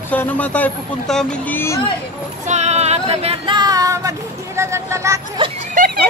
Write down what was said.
Saan naman tayo pupunta, Milin? Sa taberna, maghihila ng lalaki.